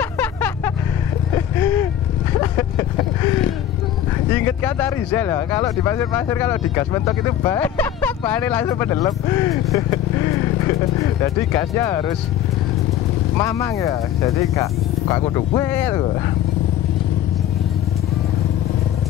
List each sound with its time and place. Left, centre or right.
0.0 s a sound: centre
4.5 s speech: centre
11.5 s speech: centre
13.4 s speech: centre